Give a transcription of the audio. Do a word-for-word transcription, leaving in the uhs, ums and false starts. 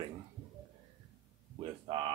With uh,